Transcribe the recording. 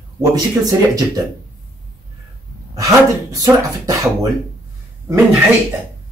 وبشكل سريع جدا. هذه السرعة في التحول من هيئة.